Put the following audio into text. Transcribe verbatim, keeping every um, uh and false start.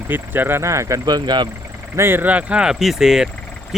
พิจารณากันเบิ่งครับ ในราคาพิเศษ